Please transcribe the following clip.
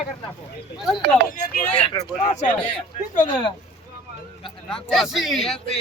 55, 65, 75.